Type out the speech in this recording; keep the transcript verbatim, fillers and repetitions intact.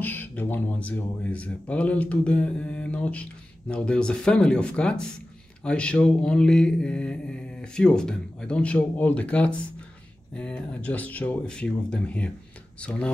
The one one zero is uh, parallel to the uh, notch. Now there's a family of cuts. I show only uh, a few of them. I don't show all the cuts. Uh, I just show a few of them here. So now